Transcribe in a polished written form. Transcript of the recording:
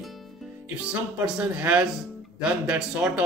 If some person has done that sort